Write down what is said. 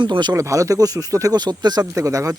তোমরা সকলে ভালো থেকো, সুস্থ থেকো, সত্যের সাথে থেকো। দেখা হচ্ছে।